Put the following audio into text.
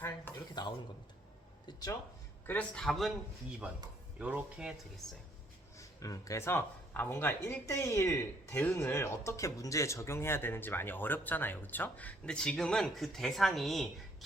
8 이렇게 나오는 겁니다. 됐죠? 그래서 답은 2번 요렇게 되겠어요. 그래서 뭔가 1대1 대응을 어떻게 문제에 적용해야 되는지 많이 어렵잖아요. 그쵸? 근데 지금은 그 대상이